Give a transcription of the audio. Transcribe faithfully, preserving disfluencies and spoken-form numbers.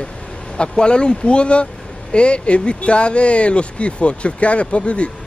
A Kuala Lumpur e evitare lo schifo, cercare proprio di.